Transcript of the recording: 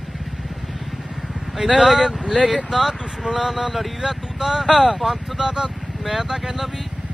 نہیں، لیکن ایداں دشمناں نال لڑیدا؟ توں تاں پنتھ دا تاں میں تاں کہندا وی۔